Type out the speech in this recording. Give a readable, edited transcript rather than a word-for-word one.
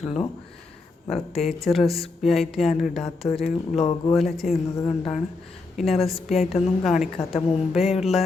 പ്രത്യേകിച്ച് റെസിപ്പി ആയിട്ട് ഞാൻ ഇടാത്തൊരു വ്ളോഗ് പോലെ ചെയ്യുന്നത് കൊണ്ടാണ് പിന്നെ റെസിപ്പി ആയിട്ടൊന്നും കാണിക്കാത്ത. മുമ്പേ ഉള്ള.